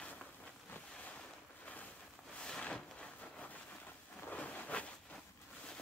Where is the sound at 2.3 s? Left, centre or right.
Centre.